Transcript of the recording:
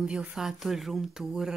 Vi ho fatto il room tour.